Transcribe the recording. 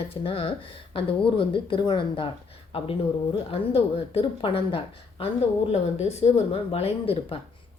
ஆச்சுன்னா, அந்த ஊர் வந்து திருவனந்தாள் அப்படின்னு ஒரு ஊர். அந்த திருப்பனந்தாள் அந்த ஊரில் வந்து சிவபெருமான் வளைந்து இருப்பார்.